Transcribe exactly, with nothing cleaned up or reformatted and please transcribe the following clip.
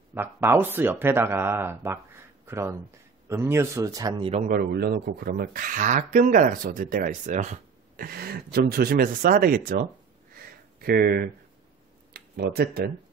막 마우스 옆에다가 막 그런 음료수 잔 이런 거를 올려놓고 그러면 가끔 가다가 쏟을 때가 있어요. 좀 조심해서 써야 되겠죠. 그, 뭐 어쨌든.